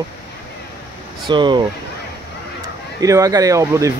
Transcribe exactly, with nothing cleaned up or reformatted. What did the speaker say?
So, you know, I gotta upload the